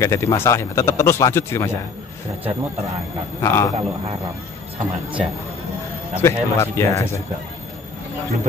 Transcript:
Gak jadi masalah ya, Mas. Tetap terus lanjut gitu, Mas ya. Derajatmu terangkat. Tapi kalau haram sama aja. Tapi saya Wih, luar masih belajar biasa. Juga. Belum.